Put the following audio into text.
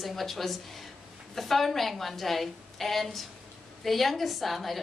Which was the phone rang one day and their youngest son, they